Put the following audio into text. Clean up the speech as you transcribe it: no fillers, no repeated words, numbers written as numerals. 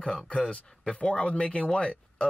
Because before I was making what?